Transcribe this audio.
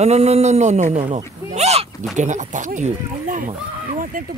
No. They're gonna attack you. Come on. You want them to